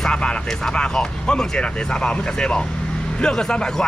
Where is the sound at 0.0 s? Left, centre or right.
Left.